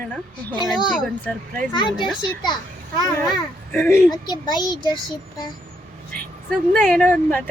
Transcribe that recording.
ಅಜ್ಜಿಗೊಂದು surprise. Joshita. Okay, bye Joshita. ಸುಮ್ಮನೆ ಏನೋ ಒಂದು.